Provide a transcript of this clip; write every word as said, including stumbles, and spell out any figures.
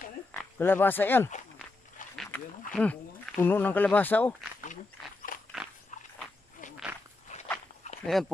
Kalabasa yan. Hmm, puno ng kalabasa oh. Ayan.